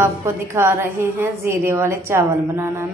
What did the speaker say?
आपको दिखा रहे हैं जीरे वाले चावल बनाना।